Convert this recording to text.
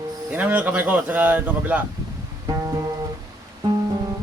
Tingnan mo yung kamay ko, tsaka itong kabila.